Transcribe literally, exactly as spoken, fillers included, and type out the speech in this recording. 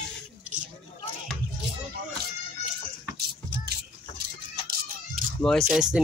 Moises.